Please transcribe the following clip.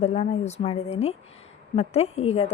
ಬೆಲ್ಲನ ಯೂಸ್ ಮಾಡಿದ್ದೀನಿ. ಮತ್ತು ಈಗ.